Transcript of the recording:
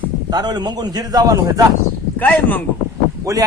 તારે ઓલી મંગુન ઘીર જવાનું હે, જા. કઈ મંગુ? ઓલી.